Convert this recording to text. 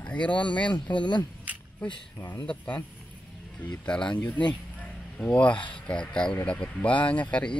Iron Man teman-teman. Wih, mantap kan. Kita lanjut nih. Wah, kakak udah dapat banyak hari ini.